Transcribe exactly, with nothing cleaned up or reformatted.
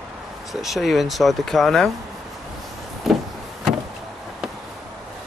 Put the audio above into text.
So let's show you inside the car now.